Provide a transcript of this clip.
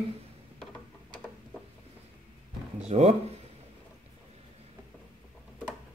Zo.